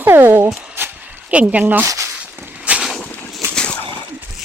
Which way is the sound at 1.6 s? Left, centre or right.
Right.